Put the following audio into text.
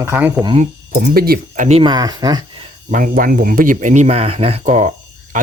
ครั้งผมไปหยิบอันนี้มานะบางวันผมไปหยิบอันนี้มานะก็